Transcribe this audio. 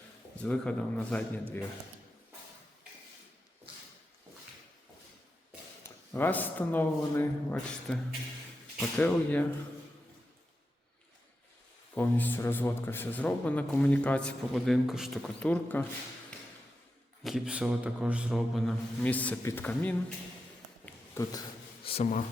З виходом на задній двір. Газ встановлений, бачите, котел є. Повністю розводка вся зроблена, комунікація по будинку, штукатурка. Гіпсова також зроблена. Місце під камін. Тут сама.